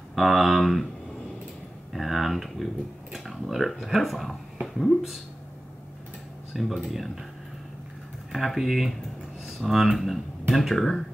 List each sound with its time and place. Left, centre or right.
0.1 s speech: centre
2.0 s speech: centre
6.5 s speech: centre
8.3 s speech: centre